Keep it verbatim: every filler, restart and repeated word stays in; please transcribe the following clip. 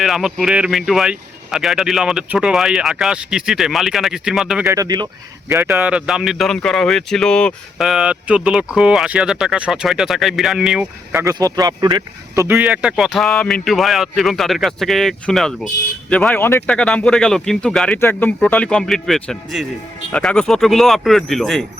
আহমদপুরের মিন্টু ভাই, আর গাড়িটা দিল আমাদের ছোট ভাই আকাশ কিস্তিতে, মালিকানা কিস্তির মাধ্যমে গাড়িটা দিল। গাড়িটার দাম নির্ধারণ করা হয়েছিল চোদ্দ লক্ষ আশি হাজার টাকা, ছ- ছয়টা চাকায় ব্র্যান্ড নিউ, কাগজপত্র up to date. তো দুই একটা কথা মিন্টু ভাই আর- এবং তাদের কাছ থেকে শুনে আসবো যে ভাই, অনেক টাকা দাম পড়ে গেল, কিন্তু গাড়ি তো একদম টোটালি কমপ্লিট পেয়েছেন। জি জি। আর কাগজপত্রগুলো up to date দিল। জি।